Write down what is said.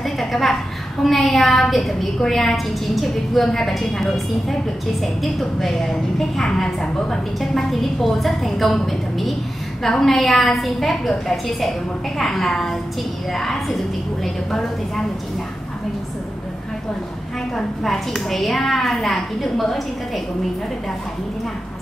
Tất cả các bạn, hôm nay Viện Thẩm mỹ Korea 99 Triệu Việt Vương, Hai Bà Trưng, Hà Nội xin phép được chia sẻ tiếp tục về những khách hàng làm giảm mỡ bằng tinh chất Multilipo rất thành công của Viện Thẩm mỹ. Và hôm nay xin phép được chia sẻ với một khách hàng là chị đã sử dụng dịch vụ này được bao lâu thời gian rồi chị nhỉ? Mình sử dụng được 2 tuần. 2 tuần. Và chị thấy là cái lượng mỡ trên cơ thể của mình nó được đào thải như thế nào?